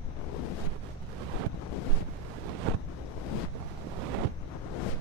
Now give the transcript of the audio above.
(no speech)